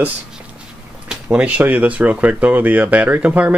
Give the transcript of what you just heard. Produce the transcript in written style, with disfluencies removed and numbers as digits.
Let me show you this real quick though, the battery compartment.